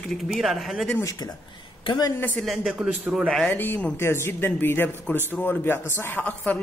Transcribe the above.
كبير على حل هذه المشكلة. كمان الناس اللي عندها كوليسترول عالي ممتاز جدا بإذابة الكوليسترول، بيعطي صحة أكثر.